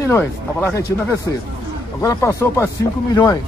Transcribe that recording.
Milhões, estava lá retido na Receita. Agora passou para 5 milhões.